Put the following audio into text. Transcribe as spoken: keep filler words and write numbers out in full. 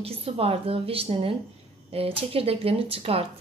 iki su bardağı vişnenin çekirdeklerini çıkarttım.